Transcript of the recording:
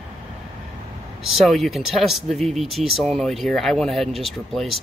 So you can test the VVT solenoid here. I went ahead and just replaced